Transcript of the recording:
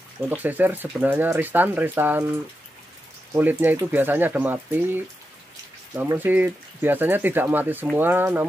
Untuk sisir sebenarnya ristan kulitnya itu biasanya ada mati, namun sih biasanya tidak mati semua.